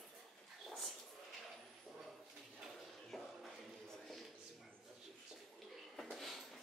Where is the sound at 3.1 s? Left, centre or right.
Centre.